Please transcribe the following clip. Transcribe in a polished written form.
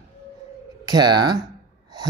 ከ።